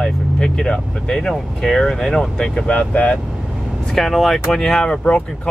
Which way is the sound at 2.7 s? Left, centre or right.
Left.